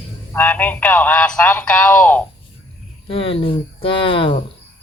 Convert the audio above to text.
519 539 519